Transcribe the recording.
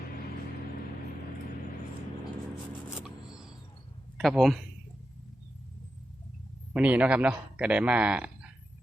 ครับผม วันนี้เนาะครับเนาะก็ได้มา